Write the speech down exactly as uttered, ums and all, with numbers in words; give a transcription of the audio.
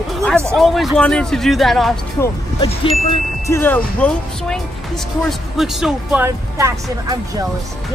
I've always wanted to do that obstacle. A dipper to the rope swing. This course looks so fun. Paxton, I'm jealous.